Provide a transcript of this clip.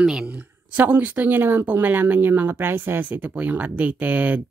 So kung gusto niyo naman pong malaman yung mga prices, ito po yung updated.